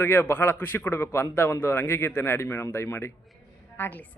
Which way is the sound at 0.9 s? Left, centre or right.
Left.